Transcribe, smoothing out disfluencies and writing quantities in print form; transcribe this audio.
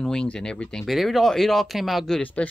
Wings and everything. But it all came out good, especially.